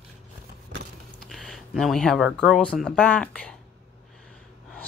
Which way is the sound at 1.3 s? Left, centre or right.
Centre.